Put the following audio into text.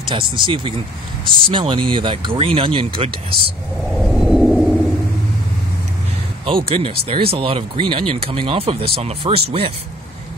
Test and see if we can smell any of that green onion goodness. Oh goodness, there is a lot of green onion coming off of this on the first whiff.